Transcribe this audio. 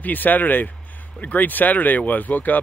Happy Saturday. What a great Saturday it was. Woke up.